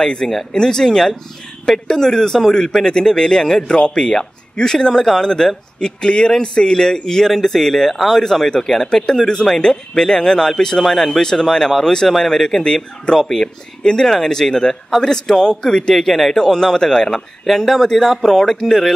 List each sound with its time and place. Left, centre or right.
0.0 s a man's voice: left
0.3 s speech: centre
0.6 s a man's voice: left
10.9 s speech: centre
11.8 s a man's voice: left
12.6 s a man's voice: left; by 16.5 s centre
16.5 s speech: left